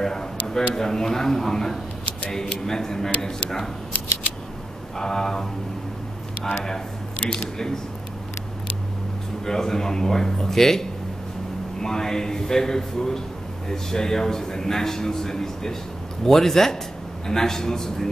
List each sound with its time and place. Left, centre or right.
0.0 s a sound: centre
0.7 s a man's voice: centre
4.9 s a man's voice: centre
9.5 s a man's voice: centre